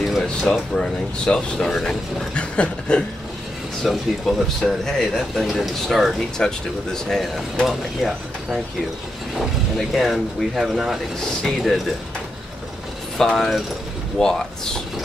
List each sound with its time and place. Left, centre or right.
0.2 s speech: centre
2.3 s a sound: left
3.8 s speech: centre
4.8 s speech: centre
6.3 s speech: centre
7.6 s speech: centre
13.2 s speech: centre